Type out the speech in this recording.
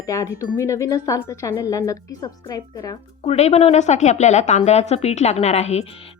त्याआधी तुम्ही नवीन असाल तर चॅनलला नक्की सबस्क्राईब करा. कुरडई बनवण्यासाठी आपल्याला तांदळाचं पीठ लागणार आहे.